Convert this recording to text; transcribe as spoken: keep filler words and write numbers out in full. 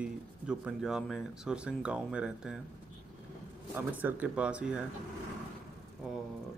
जो पंजाब में सुर सिंह गांव में रहते हैं, अमृतसर के पास ही है। और।